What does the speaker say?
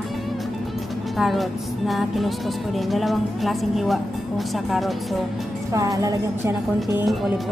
Carrots na kinuskos ko din. Dalawang klaseng hiwa ko sa carrots. So, lalagyan ko siya ng konting olive.